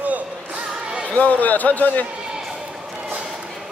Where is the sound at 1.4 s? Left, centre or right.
Left.